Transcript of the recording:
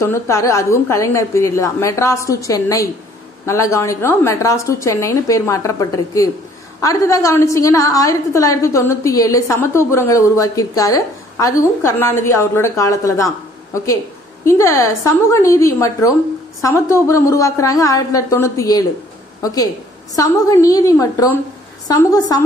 96, அதுவும் கலைஞர் பீரியட்ல தான். மெட்ராஸ் டு சென்னை, நல்லா கவனிக்கணும், மெட்ராஸ் டு சென்னைன்னு பேர் மாற்றப்பட்டிருக்கு. அடுத்ததாக கவனிச்சீங்கன்னா 1997 சமத்துவபுரங்களை உருவாக்கியிருக்காரு, அதுவும் கருணாநிதி அவர்களோட காலத்துல தான். ஓகே, இந்த சமூக நீதி மற்றும் சமத்துவபுரம் உருவாக்குறாங்க 1997. ஓகே, சமூக நீதி மற்றும் சமூக